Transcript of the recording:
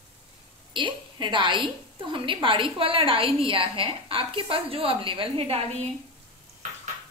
ये राई, तो हमने बारीक वाला राई लिया है, आपके पास जो अवेलेबल है डालिए।